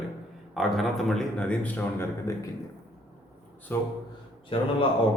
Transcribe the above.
ఆ ఘనత మళ్ళీ నదీం శ్రవణ్ గారికి దక్కింది. సో చరణాల.